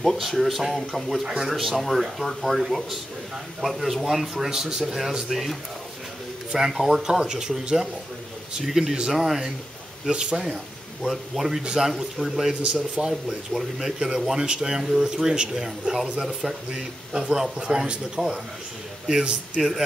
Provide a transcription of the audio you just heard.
Books here, some of them come with printers, some are third-party books, but there's one, for instance, that has the fan-powered car, just for an example. So you can design this fan. What if you design it with 3 blades instead of 5 blades? What if you make it a 1-inch diameter or a 3-inch diameter? How does that affect the overall performance of the car? Is it